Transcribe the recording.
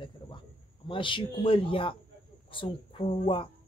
Karɓa. Amma shi kuma riya kusan kowa.